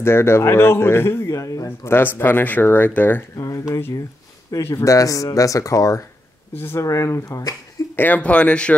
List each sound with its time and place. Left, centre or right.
0.0 s speech: left
1.9 s speech: left
3.3 s speech: left
4.6 s speech: left
6.5 s speech: left
6.8 s speech: left
7.9 s speech: left